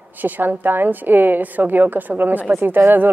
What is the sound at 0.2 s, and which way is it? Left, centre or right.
A woman's voice, right.